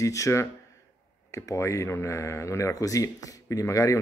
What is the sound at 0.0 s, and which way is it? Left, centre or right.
Speech, left.